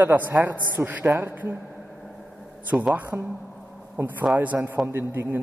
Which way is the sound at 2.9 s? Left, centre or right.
Right.